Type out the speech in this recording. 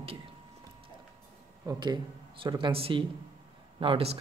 Okay, so you can see now it is